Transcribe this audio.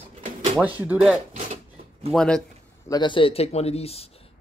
Once you do that, you want to, like I said, take one of these.